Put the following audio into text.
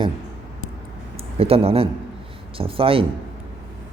일단 나는 자, 사인.